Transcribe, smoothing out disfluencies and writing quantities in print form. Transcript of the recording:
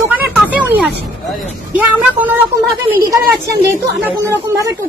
দোকানের পাশে উনি আছে। দিয়ে আমরা কোনো রকম ভাবে মেডিকেলে যাচ্ছিলাম, যেহেতু আমরা কোনো রকম ভাবে।